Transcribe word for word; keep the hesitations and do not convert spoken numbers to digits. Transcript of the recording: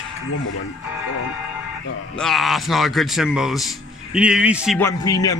One moment. Go on. Ah, that's not good symbols. You need to at least see one premium.